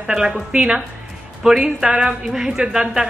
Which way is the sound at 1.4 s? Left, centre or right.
Centre.